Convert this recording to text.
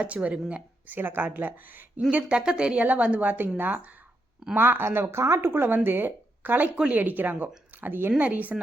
வருங்க சில காட்டில். இங்கே தெக்கத்து ஏரியாலாம் வந்து பார்த்திங்கன்னா அந்த காட்டுக்குள்ளே வந்து களைக்கொல்லி அடிக்கிறாங்க. அது என்ன ரீசன்?